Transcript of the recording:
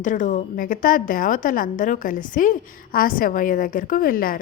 ఇంద్రుడు మిగతా దేవతలందరూ కలిసి ఆ శివయ్య దగ్గరకు వెళ్ళారు.